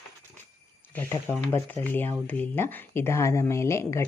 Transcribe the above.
ಘಟಕ 9ರಲ್ಲಿ ಯಾವುದೂ ಇಲ್ಲ. ಇದಾದ ಮೇಲೆ.